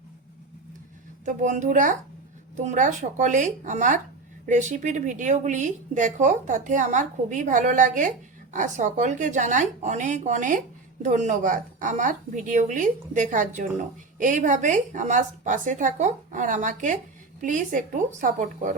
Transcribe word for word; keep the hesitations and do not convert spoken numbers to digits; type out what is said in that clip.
তো বন্ধুরা, তোমরা সকলেই আমার রেসিপির ভিডিওগুলি দেখো, তাতে আমার খুবই ভালো লাগে। আর সকলকে জানাই অনেক অনেক ধন্যবাদ আমার ভিডিওগুলি দেখার জন্য। এইভাবেই আমার পাশে থাকো আর আমাকে প্লিজ একটু সাপোর্ট করো।